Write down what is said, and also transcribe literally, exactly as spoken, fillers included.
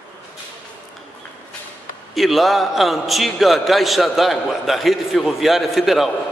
E lá a antiga caixa d'água da Rede Ferroviária Federal.